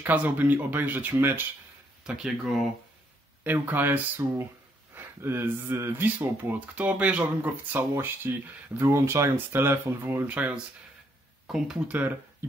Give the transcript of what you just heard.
Kazałby mi obejrzeć mecz takiego ŁKS-u z Wisłą Płock, to obejrzałbym go w całości, wyłączając telefon, wyłączając komputer i